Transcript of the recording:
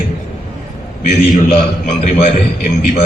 വേദിയിലുള്ള മന്ത്രിമാരെ, എംപിമാരെ.